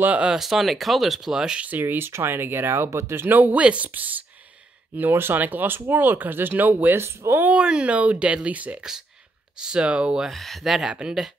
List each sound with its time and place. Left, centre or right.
0.0 s speech: right
0.3 s speech: centre
1.6 s speech: right
3.3 s speech: right
5.1 s speech: right
5.4 s speech: right
7.0 s speech: right
7.5 s speech: centre
9.6 s speech: centre
10.3 s speech: centre
10.6 s speech: centre